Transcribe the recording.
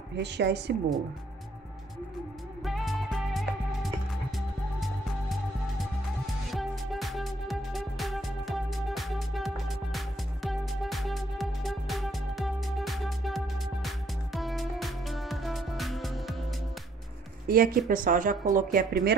Rechear esse bolo. E aqui, pessoal, já coloquei a primeira